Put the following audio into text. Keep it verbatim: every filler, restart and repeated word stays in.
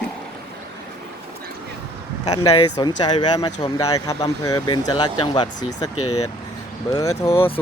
ท่านใดสนใจแวะมาชมได้ครับอำเภอเบญจลักษ์จังหวัดศรีสะเกษเบอร์โทร